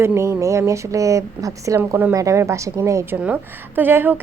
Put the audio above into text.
নেই নেই, আমি আসলে ভাবছিলাম কোনো ম্যাডামের বাসা কিনা এই জন্য। তো যাই হোক।